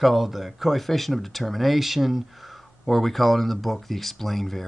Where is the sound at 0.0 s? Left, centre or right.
Centre.